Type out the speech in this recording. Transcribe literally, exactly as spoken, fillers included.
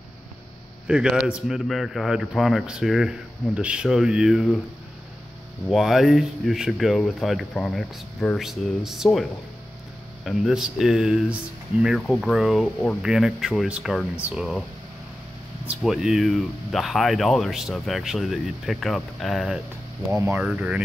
Hey guys, Mid-America Hydroponics here. I wanted to show you why you should go with hydroponics versus soil. And this is Miracle-Gro Organic Choice Garden Soil. It's what you, the high dollar stuff actually, that you'd pick up at Walmart or any.